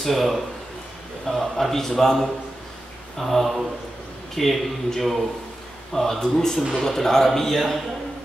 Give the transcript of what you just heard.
अरबी ज़बान के जो दुरूस लुग़त अरबिया।